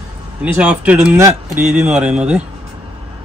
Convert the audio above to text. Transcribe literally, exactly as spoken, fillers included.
ഇനി ഷാഫ്റ്റ് ഇടുന്ന രീതി എന്ന് പറയുന്നത്.